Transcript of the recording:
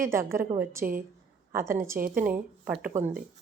దగ్గరకు వచ్చి అతని చేతిని పట్టుకుంది.